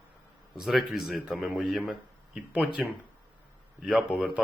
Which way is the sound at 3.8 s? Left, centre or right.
Centre.